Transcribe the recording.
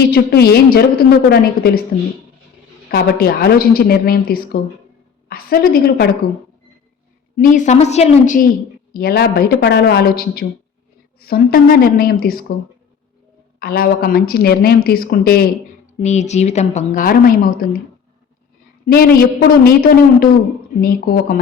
చుట్టూ ఏం జరుగుతుందో కూడా నీకు తెలుస్తుంది. కాబట్టి ఆలోచించి నిర్ణయం తీసుకో. అస్సలు దిగులు పడకు. నీ సమస్యల నుంచి ఎలా బయటపడాలో ఆలోచించు. సొంతంగా నిర్ణయం తీసుకో. అలా ఒక మంచి నిర్ణయం తీసుకుంటే నీ జీవితం బంగారమయమవుతుంది. నేను ఎప్పుడూ నీతోనే ఉంటూ నీకు ఒక